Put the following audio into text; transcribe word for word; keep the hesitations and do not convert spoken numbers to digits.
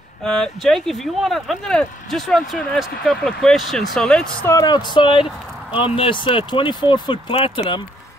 Uh, Jake, if you wanna, I'm gonna just run through and ask a couple of questions. So let's start outside on this uh, twenty-four foot Platinum.